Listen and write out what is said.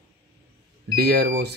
DRO.